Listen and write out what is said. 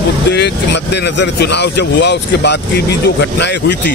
मुद्दे के मद्देनजर चुनाव जब हुआ उसके बाद की भी जो घटनाएं हुई थी।